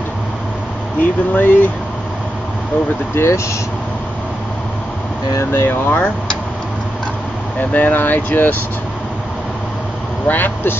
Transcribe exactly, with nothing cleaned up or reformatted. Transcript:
Evenly over the dish, and they are. And then I just wrap the